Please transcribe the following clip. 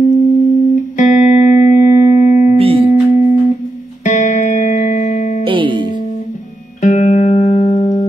B, A.